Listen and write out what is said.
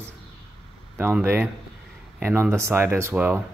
Down there and on the side as well.